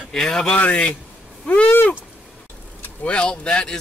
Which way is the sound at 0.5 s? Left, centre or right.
Left.